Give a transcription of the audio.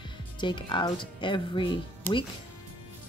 Take out every week.